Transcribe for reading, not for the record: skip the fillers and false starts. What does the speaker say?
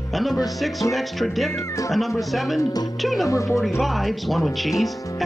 A number 6 with extra dip, a number 7, two number 45s, one with cheese,